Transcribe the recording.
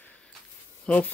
Hopefully.